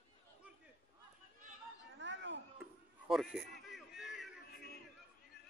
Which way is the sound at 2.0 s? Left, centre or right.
Right.